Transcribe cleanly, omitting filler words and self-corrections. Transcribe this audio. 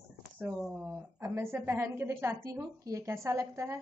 सो अब मैं इसे पहन के दिखलाती हूँ कि ये कैसा लगता है।